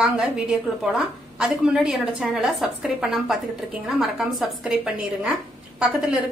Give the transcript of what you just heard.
வாங்க வீடியோக்குள்ள போலாம். அதுக்கு முன்னாடி என்னோட சேனலை சப்ஸ்கிரைப் பண்ணாம பாத்துக்கிட்டு இருக்கீங்கன்னா மறக்காம சப்ஸ்கிரைப் பண்ணிருங்க. பக்கத்துல.